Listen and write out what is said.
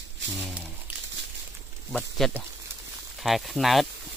បិទចិត្តខែខ្នើត។